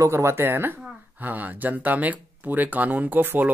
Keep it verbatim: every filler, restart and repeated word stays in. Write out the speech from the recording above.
करवाते हैं ना। हाँ, जनता में पूरे कानून को फॉलो।